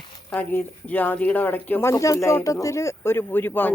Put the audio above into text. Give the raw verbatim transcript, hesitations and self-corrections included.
ആ ജാതിയുടെ കടയ്ക്കൊക്കെ മഞ്ഞൾ തോട്ടത്തിൽ ഒരു ഭൂരിഭാഗം.